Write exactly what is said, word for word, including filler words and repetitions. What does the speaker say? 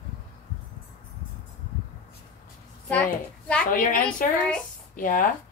Zach, Okay. Show your Zachary did it answers. first. Yeah.